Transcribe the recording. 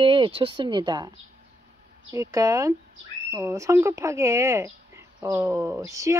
좋습니다. 그러니까 성급하게.